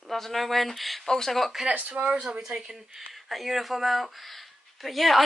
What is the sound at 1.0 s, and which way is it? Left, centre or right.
Speech, centre.